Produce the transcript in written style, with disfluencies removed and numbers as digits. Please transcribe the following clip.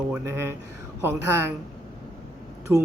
นะฮะของทาง True.